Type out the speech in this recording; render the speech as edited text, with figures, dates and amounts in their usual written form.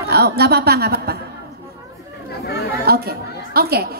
Oh, nggak apa-apa, nggak apa-apa. Oke.